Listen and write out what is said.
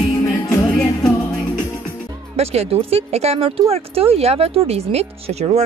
Bashkia e Durrësit e ka emërtuar këtë Java e Turizmit, shoqëruar.